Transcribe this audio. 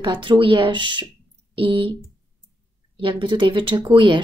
Wypatrujesz i jakby tutaj wyczekujesz.